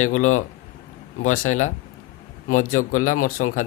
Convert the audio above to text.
এগুলো বসাইলা, মোট যোগ করলা, মোট সংখ্যা।